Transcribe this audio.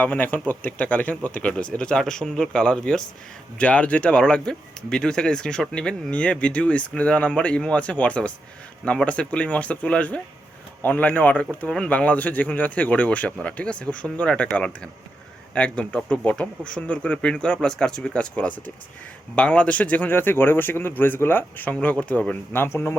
পাবেন এখন প্রত্যেকটা কালেকশন, প্রত্যেকটা ড্রেস। এটা হচ্ছে আরেকটা সুন্দর কালার ভিউয়ার্স। যার যেটা ভালো লাগবে ভিডিও থেকে স্ক্রিনশট নেবেন, নিয়ে ভিডিও স্ক্রিনে দেওয়া নাম্বারে ইমো আছে, হোয়াটসঅ্যাপ আছে, নাম্বারটা সেভ করলে ইমো হোয়াটসঅ্যাপ চলে আসবে। অনলাইনে অর্ডার করতে পারবেন বাংলাদেশের যে কোনো জায়গা থেকে ঘরে বসে আপনারা, ঠিক আছে। খুব সুন্দর একটা কালার দেখেন, একদম top to bottom খুব সুন্দর করে প্রিন্ট করা, প্লাস কারচুপির কাজ করা আছে, ঠিক আছে। বাংলাদেশের যে কোনো জায়গা থেকে ঘরে বসে কিন্তু ড্রেসগুলো সংগ্রহ করতে পারবেন। নাম, ফোন নম্বর।